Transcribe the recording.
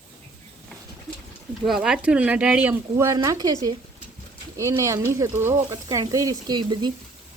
જો આ વાછરુના ઢાળી આમ કુવાર નાખે છે, એને આમ નીચે તો કચકાણ કરીશ કેવી બધી.